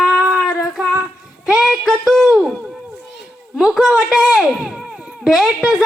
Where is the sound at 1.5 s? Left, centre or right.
Centre.